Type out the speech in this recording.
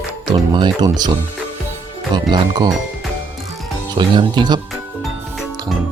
ต้นไม้ต้นสน รอบร้านก็ สวยงามจริงๆครับ ทาง